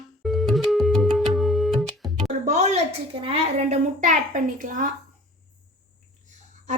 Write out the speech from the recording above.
ஒரு பவுல் வச்சுக்கிறேன். 2 முட்டை ஆட் பண்ணிக்கலாம்.